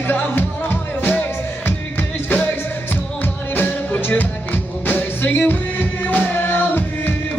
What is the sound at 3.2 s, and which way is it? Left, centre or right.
Music, left.